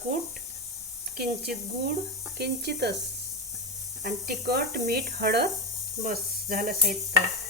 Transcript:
कूट, किंचित गूळ, किंचितच, आणि तिखट, मीठ, हळद, बस झालं साहित्य.